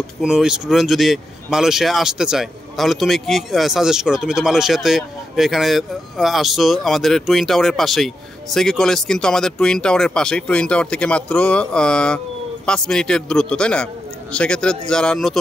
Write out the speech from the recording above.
কোনো স্টুডেন্ট যদি মালয়েশিয়া আসতে চায় তাহলে তুমি কি সাজেস্ট করো? তুমি তো মালয়েশিয়াতে এখানে আসছো আমাদের টুইন টাওয়ারের পাশেই, সেগি কলেজ কিন্তু আমাদের টুইন টাওয়ারের পাশেই, টুইন টাওয়ার থেকে মাত্র 5 মিনিটের দূরত্ব, তাই না? সেক্ষেত্রে যারা নতুন